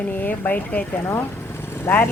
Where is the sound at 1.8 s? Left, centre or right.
Left.